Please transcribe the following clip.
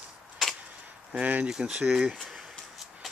And you can see